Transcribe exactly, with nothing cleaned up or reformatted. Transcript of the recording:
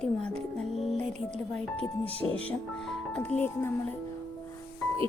മാതിരി നല്ല രീതിയിൽ വഴറ്റിയതിന് ശേഷം അതിലേക്ക് നമ്മൾ.